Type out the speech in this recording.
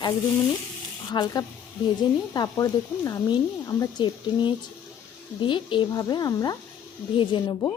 1-2 minute হালকা ভেজে নিয়ে তারপরে দেখুন নামিয়ে নিয়ে আমরা চেপটে নিয়েছি। দিয়ে এভাবে আমরা ভেজে নেব।